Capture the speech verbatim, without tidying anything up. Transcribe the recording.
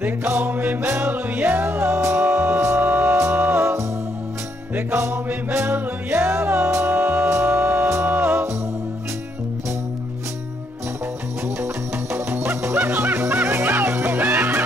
They call me Mellow Yellow. They call me Mellow Yellow.